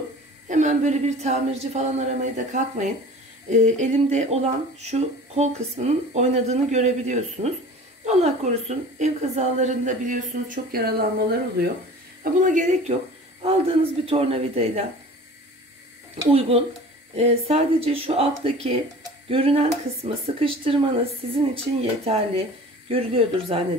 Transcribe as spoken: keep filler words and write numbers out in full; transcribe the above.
Hemen böyle bir tamirci falan aramaya da kalkmayın. E, elimde olan şu kol kısmının oynadığını görebiliyorsunuz. Allah korusun ev kazalarında biliyorsunuz çok yaralanmalar oluyor. Ha, buna gerek yok. Aldığınız bir tornavidayla uygun. E, sadece şu alttaki görünen kısmı sıkıştırmanız sizin için yeterli. Görülüyordur zannediyorum.